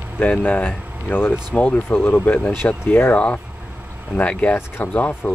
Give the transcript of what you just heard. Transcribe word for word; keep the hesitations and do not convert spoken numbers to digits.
Then uh, you know, let it smolder for a little bit and then shut the air off, and that gas comes off for a